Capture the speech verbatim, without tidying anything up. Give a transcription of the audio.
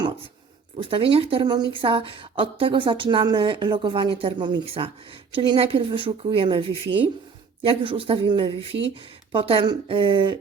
Pomoc. W ustawieniach Thermomixa od tego zaczynamy logowanie Thermomixa, czyli najpierw wyszukujemy Wi-Fi. Jak już ustawimy Wi-Fi, potem y,